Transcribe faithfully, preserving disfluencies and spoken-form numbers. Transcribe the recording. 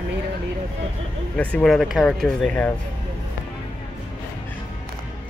Let's see what other characters they have.